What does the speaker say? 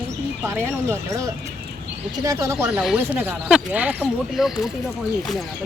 പറയാനൊന്നുമല്ല. ഇവിടെ ഉച്ചനേരത്ത് വന്നാൽ കുറേ ലവേഴ്സിനെ കാണാം. ഏതൊക്കെ മൂട്ടിലോ കൂട്ടിലോ ഒക്കെ വന്ന് നിൽക്കുന്നതാണ്.